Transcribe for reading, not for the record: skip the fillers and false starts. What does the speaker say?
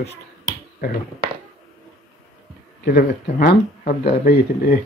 اهو كده بقت تمام. هبدأ أبيت الايه.